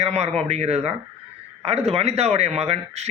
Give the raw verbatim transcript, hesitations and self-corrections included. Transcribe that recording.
பயங்கரமாக இருக்கும் அப்படிங்கிறது தான். அடுத்து வனிதாவுடைய மகன்.